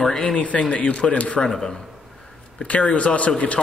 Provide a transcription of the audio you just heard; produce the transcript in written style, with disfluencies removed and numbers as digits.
Or anything that you put in front of him. But Kerry was also a guitar.